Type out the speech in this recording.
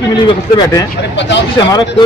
मिली भगत से बैठे हैं, इससे हमारा कोई।